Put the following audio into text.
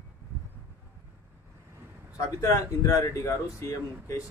సబితా ఇంద్రారెడ్డి గారు సీఎం.